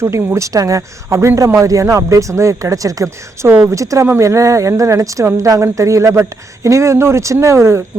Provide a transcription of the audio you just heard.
Shooting முடிச்சிட்டாங்க அப்படின்ற மாதிரியான அப்டேட்ஸ் வந்து கிடச்சிருக்கு. ஸோ விசித்ரா மேம் எந்த நினச்சிட்டு வந்துட்டாங்கன்னு தெரியல. பட் இனிமே வந்து ஒரு சின்ன ஒரு